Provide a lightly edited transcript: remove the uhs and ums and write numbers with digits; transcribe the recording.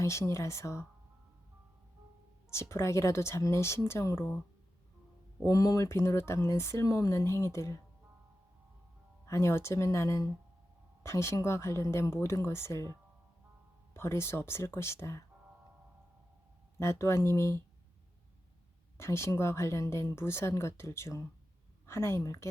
당신이라서 지푸라기라도 잡는 심정으로 온몸을 비누로 닦는 쓸모없는 행위들. 아니, 어쩌면 나는 당신과 관련된 모든 것을 버릴 수 없을 것이다. 나 또한 이미 당신과 관련된 무수한 것들 중 하나임을